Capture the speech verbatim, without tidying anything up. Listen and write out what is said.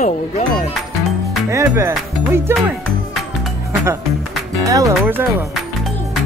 We're going. Annabeth, what are you doing? Ella, where's Ella?